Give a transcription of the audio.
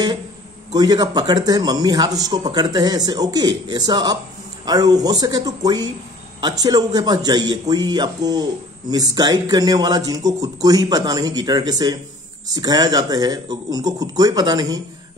कोई जगह पकड़ते हैं, मम्मी हाथ उसको पकड़ते हैं ऐसे, ओके, ऐसा आप। और हो सके तो कोई अच्छे लोगों के पास जाइए, कोई आपको मिसगाइड करने वाला जिनको खुद को ही पता नहीं गिटार कैसे सिखाया जाता है, उनको खुद को ही पता नहीं।